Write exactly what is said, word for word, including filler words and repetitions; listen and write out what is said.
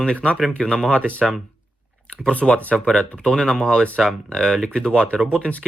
Основних напрямків намагатися просуватися вперед. Тобто вони намагалися ліквідувати Роботинський.